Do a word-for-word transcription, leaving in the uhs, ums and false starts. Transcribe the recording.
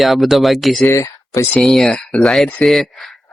આ બધો બાકી છે. પછી અહીંયા જાહેર છે.